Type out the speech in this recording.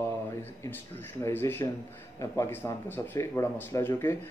Institutionalisation Pakistan का सबसे बड़ा मसला है, जो कि।